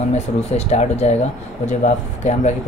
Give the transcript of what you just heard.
में शुरू से स्टार्ट हो जाएगा। और जब आप कैमरा की।